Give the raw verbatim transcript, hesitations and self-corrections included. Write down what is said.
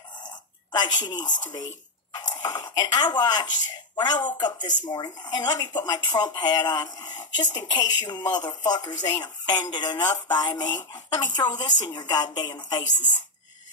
Like she needs to be. And I watched, when I woke up this morning, and let me put my Trump hat on, just in case you motherfuckers ain't offended enough by me, let me throw this in your goddamn faces.